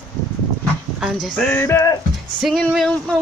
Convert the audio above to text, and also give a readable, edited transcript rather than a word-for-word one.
I'm just Baby. Singing real.